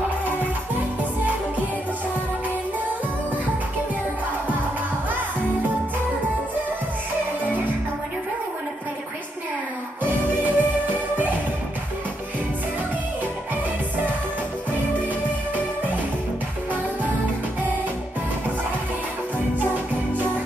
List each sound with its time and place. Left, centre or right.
10.0 s music: right